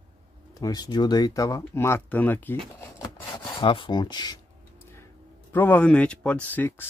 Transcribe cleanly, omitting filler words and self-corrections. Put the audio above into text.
Então esse diodo aí tava matando aqui a fonte. Provavelmente pode ser que